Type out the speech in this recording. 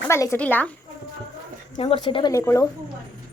ഞാൻ പല്ലേച്ചിട്ടില്ല, ഞാൻ കുറച്ചിട്ടേ പല്ലേക്കുള്ളൂ.